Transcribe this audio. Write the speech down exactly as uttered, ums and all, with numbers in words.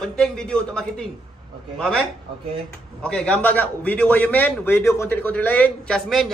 Penting video untuk marketing. Okey. Faham eh? Okey. Okey, gambar video wireman, video kontrak-kontrak lain, chargeman.